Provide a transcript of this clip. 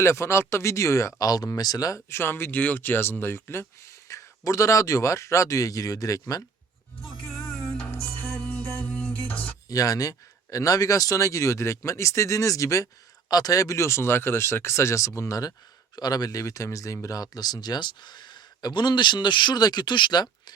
Telefon altta videoya aldım mesela. Şu an video yok cihazımda yüklü. Burada radyo var. Radyoya giriyor direktmen. Yani navigasyona giriyor direktmen. İstediğiniz gibi atayabiliyorsunuz arkadaşlar kısacası bunları. Şu ara belleği bir temizleyin, bir rahatlasın cihaz. Bunun dışında şuradaki tuşla